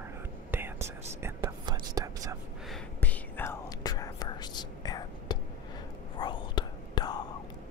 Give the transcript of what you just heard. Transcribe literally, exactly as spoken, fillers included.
Who dances in the footsteps of P L. Travers and Roald Dahl.